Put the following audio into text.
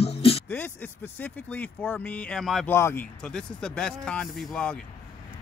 This is specifically for me and my vlogging. So this is the best time to be vlogging.